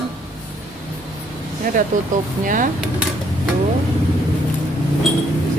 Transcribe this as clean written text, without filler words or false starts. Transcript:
Ini ada tutupnya. Tuh.